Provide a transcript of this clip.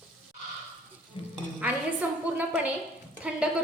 आणि हे संपूर्णपणे थंड करून.